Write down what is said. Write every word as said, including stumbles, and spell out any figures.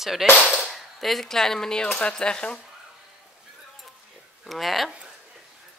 Zo, deze, deze kleine meneer op bed leggen. Ja.